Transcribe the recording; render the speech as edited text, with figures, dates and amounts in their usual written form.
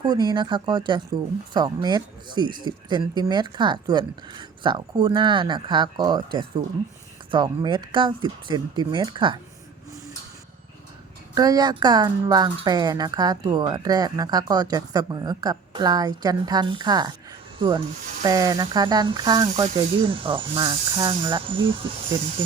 คู่นี้นะคะก็จะสูง2เมตร40เซนติเมตรค่ะ ส่วนเสาคู่หน้านะคะก็จะสูง2เมตร90เซนติเมตรค่ะ ระยะการวางแปนะคะ ตัวแรกนะคะก็จะเสมอกับปลายจันทันค่ะ ส่วนแปนะคะด้านข้างก็จะยื่นออกมาข้างละ 20 เซนติ